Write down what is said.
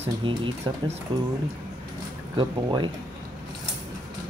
And he eats up his food. Good boy.